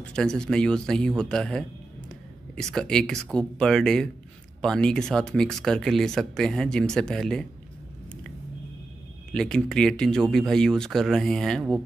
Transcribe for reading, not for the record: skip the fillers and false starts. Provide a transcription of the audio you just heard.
Substances में use नहीं होता है। इसका एक scoop per day पानी के साथ मिक्स करके ले सकते हैं जिम से पहले। लेकिन क्रिएटिन जो भी भाई यूज़ कर रहे हैं वो।